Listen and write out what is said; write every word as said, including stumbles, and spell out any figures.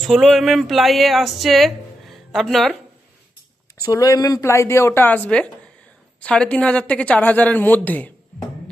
ষোলো এমএম প্লাইয়ে আসছে আপনার, ষোলো এমএম প্লাই দিয়ে ওটা আসবে সাড়ে তিন হাজার থেকে চার হাজারের মধ্যে।